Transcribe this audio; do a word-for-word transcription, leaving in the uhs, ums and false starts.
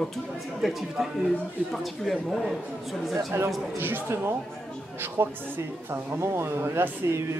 Tout type d'activité et, et particulièrement sur des activités Alors sportives. Justement, je crois que c'est, enfin vraiment, euh, là c'est.